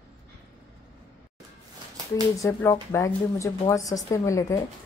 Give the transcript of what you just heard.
तो ये zip lock bag भी मुझे बहुत सस्ते मिले थे।